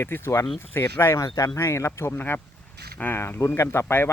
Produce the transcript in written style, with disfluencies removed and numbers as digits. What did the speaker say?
ที่สวนเกษตรไร่มหัศจรรย์ให้รับชมนะครับ ลุ้นกันต่อไปว่า